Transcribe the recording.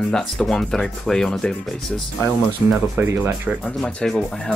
And that's the one that I play on a daily basis. I almost never play the electric. Under my table I have